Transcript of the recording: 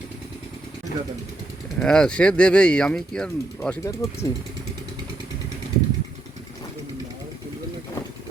হ্যাঁ, সে দেবেই, আমি কি আর অস্বীকার করছি?